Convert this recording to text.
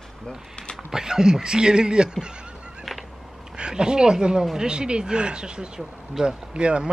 Да. Поэтому мы съели Лену. Вот она, вот. Решили сделать шашлычок. Да, Лена, мы.